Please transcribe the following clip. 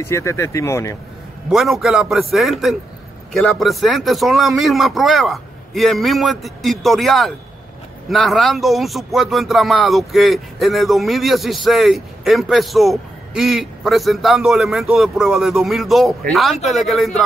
7 testimonios. Bueno, que la presenten, son la misma prueba y el mismo historial, narrando un supuesto entramado que en el 2016 empezó y presentando elementos de prueba de 2002, antes de que le entrara.